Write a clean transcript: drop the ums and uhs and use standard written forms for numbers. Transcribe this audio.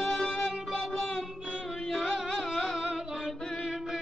Babam duyar.